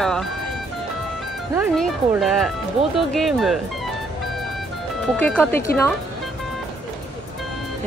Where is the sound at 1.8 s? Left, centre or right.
Centre.